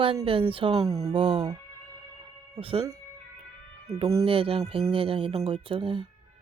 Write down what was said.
황반변성, 뭐 무슨 녹내장, 백내장 이런 거 있잖아요.